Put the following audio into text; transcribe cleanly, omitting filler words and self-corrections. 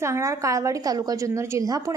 राहणार काळवाडी, तालुका जुन्नर, जिल्हा पुणे.